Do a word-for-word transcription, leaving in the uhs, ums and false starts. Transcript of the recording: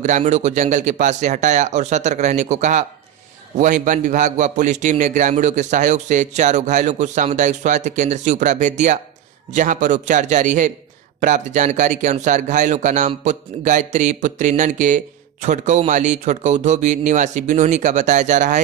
ग्रामीणों को जंगल के पास से हटाया और सतर्क रहने को कहा। वहीं वन विभाग व पुलिस टीम ने ग्रामीणों के सहयोग से चारों घायलों को सामुदायिक स्वास्थ्य केंद्र शिवपुरा भेज दिया, जहां पर उपचार जारी है। प्राप्त जानकारी के अनुसार घायलों का नाम पुत, गायत्री पुत्री नन के छोटकऊ माली छोटकऊ धोबी निवासी बिनोहनी का बताया जा रहा है।